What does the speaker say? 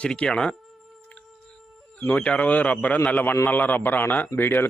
ശരിക്കാണ്. 160 rubber, നല്ല വണ്ണുള്ള റബ്ബറാണ്. വീഡിയോയിൽ.